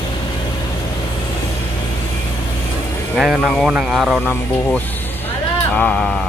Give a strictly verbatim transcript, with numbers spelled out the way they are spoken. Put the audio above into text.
Ngayon ang unang araw ng buhos. Ah.